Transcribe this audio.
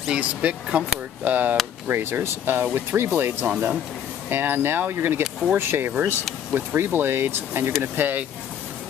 These Bic Comfort razors with 3 blades on them, and now you're going to get 4 shavers with 3 blades, and you're going to pay